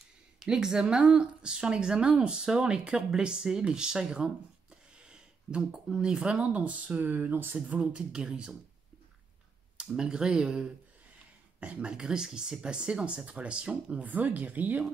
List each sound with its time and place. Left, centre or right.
0.4 s speech: centre
6.3 s speech: right
7.9 s speech: centre
9.9 s speech: centre
14.0 s speech: right